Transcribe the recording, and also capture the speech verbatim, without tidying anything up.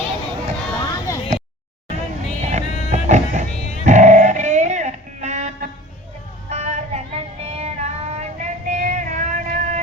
நன்னே நானே.